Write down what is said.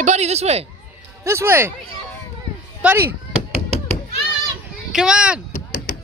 Buddy, this way. This way. Buddy. Come on.